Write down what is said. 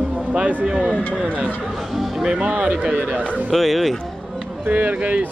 Stai să iau o mână. E mai mare ca ele asta. Îi. Târgă aici.